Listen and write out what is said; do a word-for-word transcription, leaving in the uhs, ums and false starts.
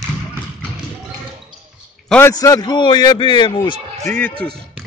Hajde sad go jebem u Titus.